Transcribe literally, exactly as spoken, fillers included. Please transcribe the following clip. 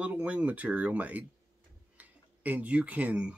Little wing material made, and you can